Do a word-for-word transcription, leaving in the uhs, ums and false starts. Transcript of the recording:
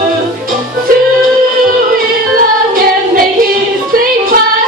Two in love can make it. Take my